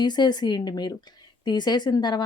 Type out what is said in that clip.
తీసేసేయండి మీరు. తీసేసిన తర్వాత.